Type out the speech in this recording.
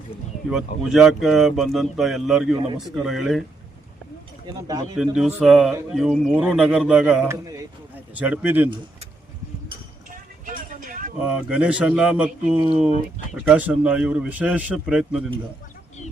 ಇವತ್ತು ಪೂಜಾಕ ಬಂದಂಥ ಎಲ್ಲರಿಗೂ ನಮಸ್ಕಾರ ಹೇಳಿ, ಇವತ್ತಿನ ದಿವಸ ಇವು ಮೂರು ನಗರದಾಗ ಜಡ್ಪಿದಿಂದ ಗಣೇಶಣ್ಣ ಮತ್ತು ಪ್ರಕಾಶಣ್ಣ ಇವರು ವಿಶೇಷ ಪ್ರಯತ್ನದಿಂದ.